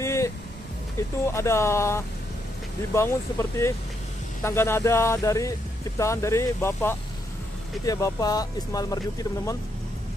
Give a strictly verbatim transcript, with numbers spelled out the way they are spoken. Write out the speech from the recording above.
Itu ada dibangun seperti tangga nada dari ciptaan dari Bapak itu ya, Bapak Ismail Marzuki teman-teman.